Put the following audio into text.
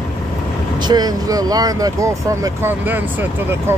Change the line that go from the condenser to the